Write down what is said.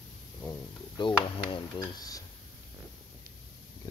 On your door handles.